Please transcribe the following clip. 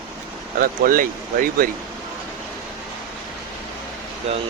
அதான் கொள்ளை வழிபறி.